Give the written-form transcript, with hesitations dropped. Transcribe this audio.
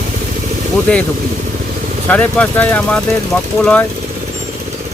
বুথে ঢুকি। 5:30টায় আমাদের মকপোল হয়।